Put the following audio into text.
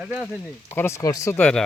খরচ করছো তো এরা।